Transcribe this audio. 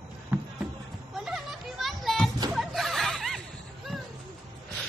Wala na, Land.